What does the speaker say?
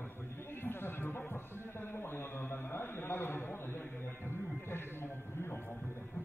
Tout simplement parce qu'il est allemand et en Allemagne, malheureusement d'ailleurs il n'y a plus ou quasiment plus, enfin on peut dire.